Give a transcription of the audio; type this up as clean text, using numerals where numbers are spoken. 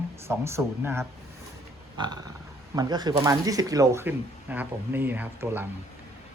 20 นะครับ มันก็คือประมาณ 20 กิโลขึ้นนะครับผมนี่นะครับตัวลำ